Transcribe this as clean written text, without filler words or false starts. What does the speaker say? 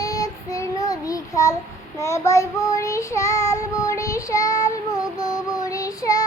নদী খাল। নেবাই বরিশাল বরিশাল মগো বরিশাল।